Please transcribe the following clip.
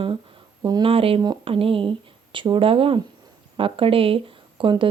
ఉన్నారేమో అని చూడగా అక్కడే కొంత.